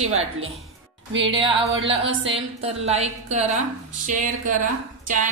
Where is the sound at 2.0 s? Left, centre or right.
Right.